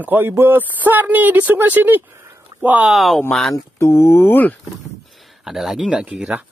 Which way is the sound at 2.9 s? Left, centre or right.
Centre.